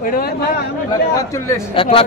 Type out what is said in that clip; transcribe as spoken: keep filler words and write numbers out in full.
এক লাখ।